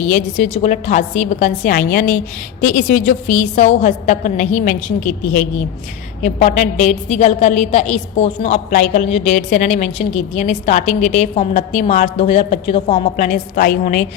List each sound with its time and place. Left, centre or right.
0.1 s a woman's voice: left